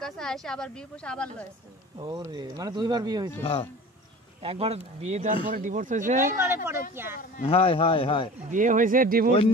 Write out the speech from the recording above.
কাছে এসে আবার বিয়ে বসে আবার লয়েছে। ওরে, মানে দুইবার বিয়ে হয়েছে? হ্যাঁ। একবার বিয়ে দেওয়ার পরে ডিভোর্স হয়েছে। হয় হয় হয়। বিয়ে হয়েছে, ডিভোর্স।